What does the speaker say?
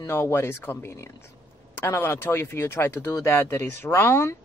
Know what is convenient. I'm not going to tell you if you try to do that, that is wrong.